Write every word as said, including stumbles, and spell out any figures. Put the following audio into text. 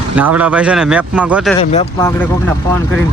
ને આપણા ભાઈ છે ને મેપમાં ગોતે છે, મેપમાં આપણે કોકને ફોન કરીને.